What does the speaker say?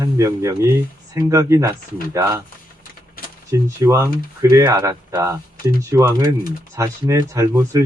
한 명령이 생각이 났습니다. 진시황, 그래 알았다. 진시황은 자신의 잘못을